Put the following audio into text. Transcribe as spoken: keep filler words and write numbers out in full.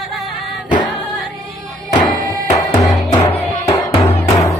(no speech)